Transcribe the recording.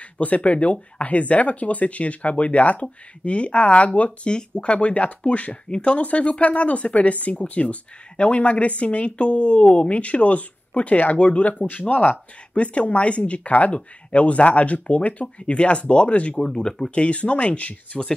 Você perdeu a reserva que você tinha de carboidrato e a água que o carboidrato puxa. Então não serviu para nada você perder 5 quilos. É um emagrecimento mentiroso, porque a gordura continua lá. Por isso que é o mais indicado é usar adipômetro e ver as dobras de gordura, porque isso não mente. Se você